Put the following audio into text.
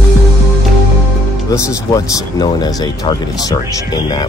This is what's known as a targeted search, in that